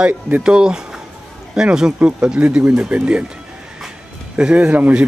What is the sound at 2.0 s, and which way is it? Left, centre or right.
Speech, right.